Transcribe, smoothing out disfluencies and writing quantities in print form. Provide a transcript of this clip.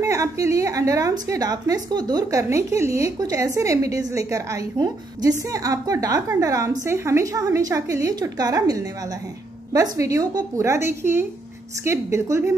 मैं आपके लिए अंडर आर्म्स के डार्कनेस को दूर करने के लिए कुछ ऐसे रेमेडीज लेकर आई हूँ जिससे आपको dark under arms से हमेशा हमेशा के लिए छुटकारा मिलने वाला है। बस वीडियो को पूरा देखिए, स्किप बिल्कुल भी।